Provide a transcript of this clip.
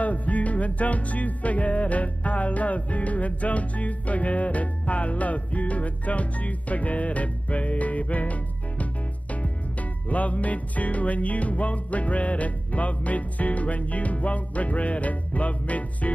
Love you and don't you forget it. I love you and don't you forget it. I love you and don't you forget it, baby. Love me too and you won't regret it. Love me too and you won't regret it. Love me too.